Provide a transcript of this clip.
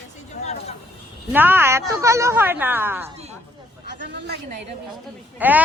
না, এত কালো হয় না।